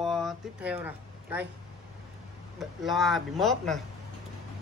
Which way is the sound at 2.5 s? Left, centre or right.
Centre.